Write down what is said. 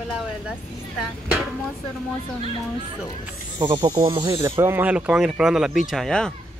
La verdad sí está hermoso, hermoso, hermoso. Poco a poco vamos a ir. Después vamos a ver los que van a ir explorando las bichas allá.